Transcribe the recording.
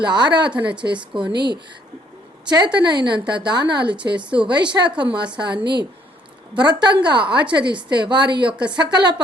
ఆరాధన చేసుకొని చేతనైనంత దానాలు చేస్తూ వైశాఖ మాసాన్ని వ్రతంగా ఆచరిస్తే వారి యొక్క సకల.